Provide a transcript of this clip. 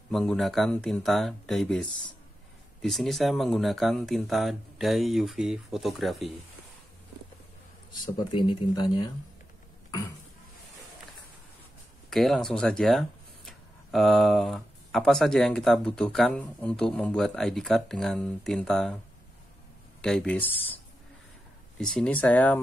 menggunakan tinta dye base. Di sini saya menggunakan tinta dye UV fotografi. Seperti ini tintanya. Oke, langsung saja. Apa saja yang kita butuhkan untuk membuat ID card dengan tinta dye base? Di sini saya